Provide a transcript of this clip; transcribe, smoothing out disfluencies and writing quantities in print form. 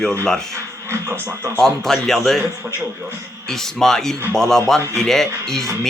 Antalyalı İsmail Balaban ile İzmir.